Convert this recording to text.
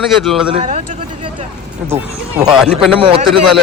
കേട്ടിട്ടുള്ളതില് വാലിപ്പന്റെ മുഖത്തിരുന്നാലേ.